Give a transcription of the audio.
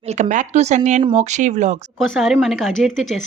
Welcome back to Sunny and Mokshi vlogs. ఒక్కోసారి మనకు అజీర్తి చేసి.